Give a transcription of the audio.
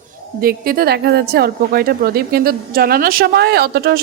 দেখতে তো দেখা যাচ্ছে অল্প কয়টা প্রদীপ, কিন্তু জ্বালানোর সময় অতটা।